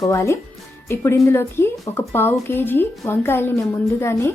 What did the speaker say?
ఇప్పుడు ఇందులోకి ఒక పావు కేజీ వంకాయల్ని నేను ముందుగానే